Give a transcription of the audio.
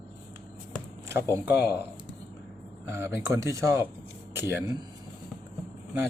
ครับผมก็ เป็นคนที่ชอบเขียน หน้า